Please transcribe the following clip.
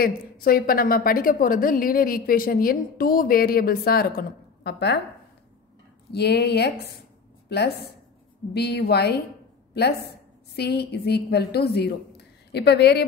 So இப்போ நம்ம படிக்க போகிறது linear equation in two வேரியபிள்ஸாக இருக்கணும். அப்போ ax plus by plus c is equal to 0. இப்போ வேரியபிள்.